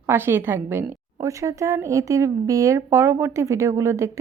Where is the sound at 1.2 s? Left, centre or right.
Right.